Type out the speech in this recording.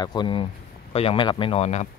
คนก็ยังไม่หลับไม่นอนนะครับ